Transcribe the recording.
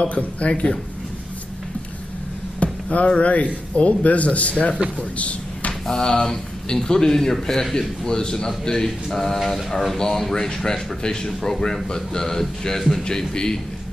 Welcome, thank you. All right, old business, staff reports. Included in your packet was an update on our long-range transportation program, but Jasmine JP